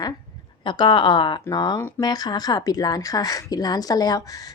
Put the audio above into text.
แล้วก็น้องแม่ค้าค่ะ ปิดร้านค่ะ ปิดร้านซะแล้ว